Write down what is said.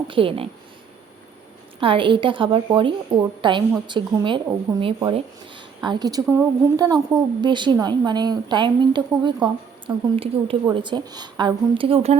খেয়ে নেয়। আর এইটা খাবার পরই ওর টাইম হচ্ছে ঘুমের, ও ঘুমিয়ে পড়ে। আর কিছুক্ষণ ওর ঘুমটা না খুব বেশি নয়, মানে টাইমিংটা খুবই কম। ঘুম থেকে উঠে পড়েছে। আর ঘুম থেকে উঠে।